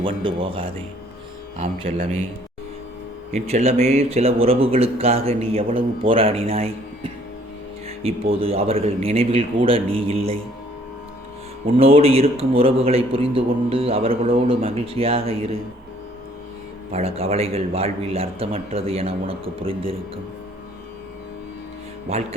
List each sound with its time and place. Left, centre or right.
0.0 s a man's voice: centre
3.3 s a man's voice: right
11.6 s a man's voice: right
16.9 s a man's voice: right
22.1 s a man's voice: right